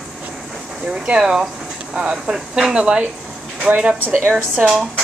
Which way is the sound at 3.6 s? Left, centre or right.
Right.